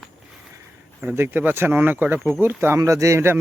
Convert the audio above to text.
আপনারা দেখতে পাচ্ছেন অনেক কটা পুকুর। তো আমরা যে এটা